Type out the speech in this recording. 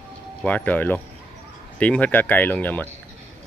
Quá trời luôn. Tím hết cả cây luôn nha mình.